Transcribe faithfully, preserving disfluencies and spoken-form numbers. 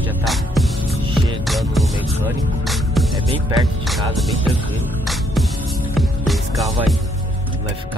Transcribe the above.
Já tá chegando no mecânico. É bem perto de casa, bem tranquilo. E esse carro vai, vai ficar.